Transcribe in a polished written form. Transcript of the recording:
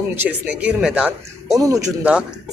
Onun içerisine girmeden onun ucunda.